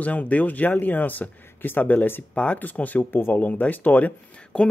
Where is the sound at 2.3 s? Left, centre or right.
Left.